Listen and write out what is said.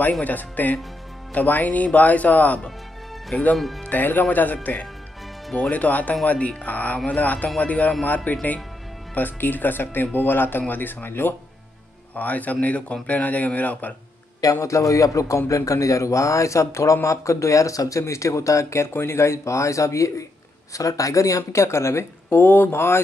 तबाही मचा सकते हैं, तबाही नहीं भाई साहब एकदम तहलका मचा सकते हैं। बोले तो आतंकवादी, मतलब आतंकवादी वाला मारपीट नहीं, बस किल कर सकते हैं, वो वाला आतंकवादी समझ लो भाई साहब। नहीं तो कंप्लेन आ जाएगा मेरा ऊपर। क्या मतलब अभी आप लोग कंप्लेन करने जा रहे हो भाई साहब, थोड़ा माफ़ कर दो यार, सबसे मिस्टेक होता है, खैर कोई नहीं गाइस। भाई साहब ये साला टाइगर यहाँ पे क्या कर रहा है भाई? ओ भाई।